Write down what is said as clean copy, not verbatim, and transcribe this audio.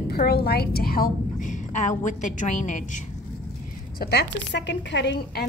Perlite to help with the drainage. So that's the second cutting, and